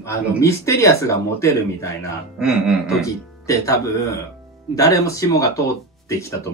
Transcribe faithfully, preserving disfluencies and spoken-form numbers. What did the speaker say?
あの、ミステリアスがモテるみたいな時って多分、誰もしもが通ってきたと。